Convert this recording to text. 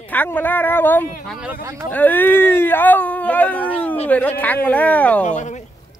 ถังมาแล้วนะครับผม เอ้ยเอา รถถังมาแล้ว